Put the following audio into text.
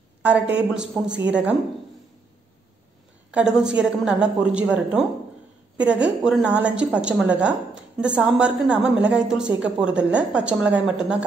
அரை table spoon சீரகம். கடுகும் சீரகமும் நல்லா பொரிஞ்சு வரட்டும். பிறகு ஒரு 4-5 பச்சை மிளகாய். இந்த சாம்பாருக்கு நாம் மிளகாய்த்தூள் சேர்க்க போகிறதில்ல, பச்சை மிளகாய் மட்டும்தான்.